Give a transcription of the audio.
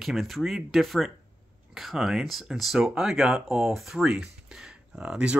Came in three different kinds, and so I got all three. These are